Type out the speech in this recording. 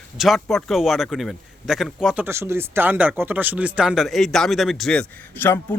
ঝটপট করে অর্ডার করে নেবেন। দেখেন কতটা সুন্দর স্ট্যান্ডার্ড, কতটা সুন্দর স্ট্যান্ডার্ড এই দামি দামি ড্রেস সম্পূর্ণ।